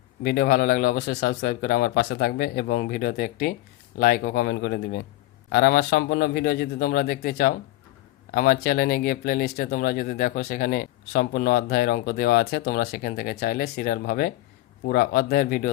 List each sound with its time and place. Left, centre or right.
0.2 s speech: left